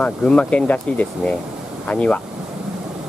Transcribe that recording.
群馬県らしいですね。埴輪。